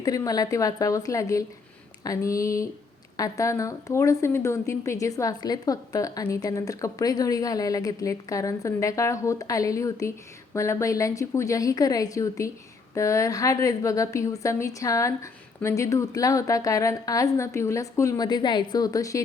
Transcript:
तरी मला ते वाचावंच लागेल. आणि आता ना थोडंसं मी 2-3 पेजेस वाचलेत फक्त आणि त्यानंतर कपडे घडी घालायला घेतलेत, कारण संध्याकाळ होत आलेली होती. मला बैलांची पूजाही करायची होती. तर हा ड्रेस बघा पिहूचा, मी छान म्हणजे धुतला होता, कारण आज ना पिहूला स्कूलमध्ये जायचं होतं.